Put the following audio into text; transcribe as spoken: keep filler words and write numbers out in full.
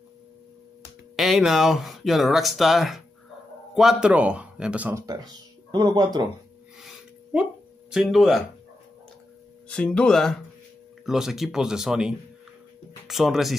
Hey now, you're a rockstar. cuatro. Ya empezamos, perros. Número cuatro. Sin duda. Sin duda, los equipos de Sony son resistentes.